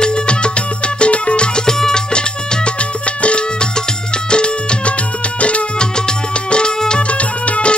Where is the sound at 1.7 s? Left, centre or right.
Centre.